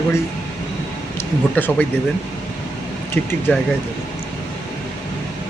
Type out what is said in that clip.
করি ভোটটা সবাই দেবেন, ঠিক ঠিক জায়গায় দেবেন।